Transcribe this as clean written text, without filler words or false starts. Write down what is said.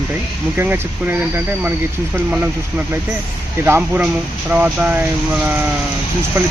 ఉంటాయి. ముఖ్యంగా చెప్పుకునేది ఏంటంటే మనకి చుంచుపల్లి మండలం చూసుకున్నట్లయితే ఈ రాంపురము, తర్వాత మన చుంచుపల్లి.